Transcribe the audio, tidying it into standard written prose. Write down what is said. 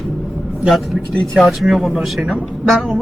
Ya tabii ki de ihtiyacım yok onların şeyine ama ben onu